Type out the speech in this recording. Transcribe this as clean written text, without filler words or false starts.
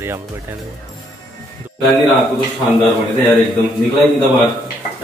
यहाँ पे बैठे हैं। रात को तो शानदार बने थे यार, एकदम निकला ही नहीं था बाहर।